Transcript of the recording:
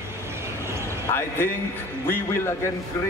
I think we will again create.